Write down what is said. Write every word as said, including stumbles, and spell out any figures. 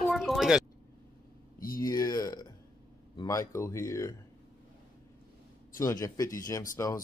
Going. Yeah, Michael here. two hundred fifty gemstones.